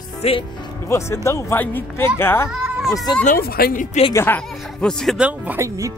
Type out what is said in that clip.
Você não vai me pegar. Você não vai me pegar. Você não vai me